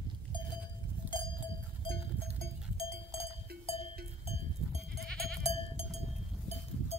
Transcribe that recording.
(no speech)